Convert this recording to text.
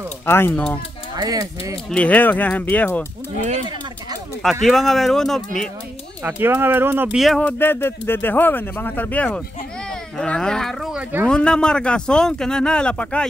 Ay, no. Ahí sí. Ligeros se hacen viejos. Sí. Aquí van a ver unos, aquí van a ver unos viejos desde jóvenes, van a estar viejos. Ajá. Una amargazón que no es nada la pacaya.